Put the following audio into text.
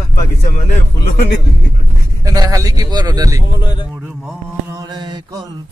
বাগিচা মানে ফুলনি। নহয়, শালিকি পুৱা ৰ'দালি। মোৰ মনৰে।